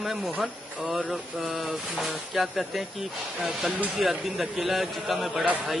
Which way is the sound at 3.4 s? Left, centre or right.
Centre.